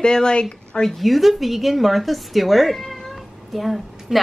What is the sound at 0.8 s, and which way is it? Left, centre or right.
A woman's voice, centre.